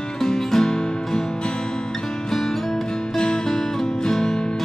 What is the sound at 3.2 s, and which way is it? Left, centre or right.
Music, centre.